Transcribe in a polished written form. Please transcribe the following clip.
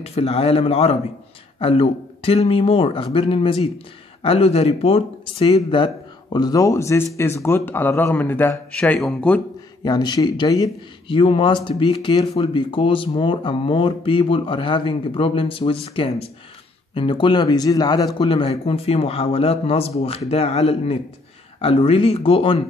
في العالم العربي. قال له: "Tell me more." أخبرني المزيد. قال له: "The report said that although this is good," على الرغم ان ده شيء good، يعني شيء جيد، "you must be careful because more and more people are having problems with scams." إن كل ما بيزيد العدد كل ما هيكون في محاولات نصب وخداع على النت. قال له: "Really? Go on."